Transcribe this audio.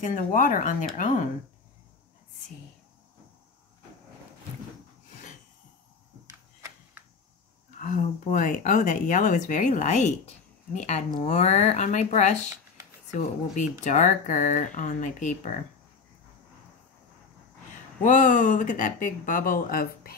In the water on their own. Let's see. Oh boy. Oh, that yellow is very light. Let me add more on my brush so it will be darker on my paper. Whoa, look at that big bubble of